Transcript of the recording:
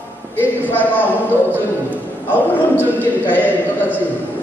85 a hung doh chun, ahung lhun chun ken kahe in kaga che.